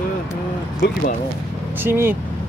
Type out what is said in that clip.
거기 많어. 침이.